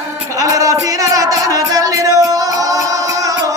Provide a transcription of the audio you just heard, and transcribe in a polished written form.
కాలరాసిన రాత నా తల్లిరో.